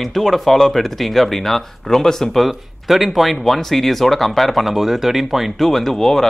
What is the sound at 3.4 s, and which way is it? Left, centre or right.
Speech, centre.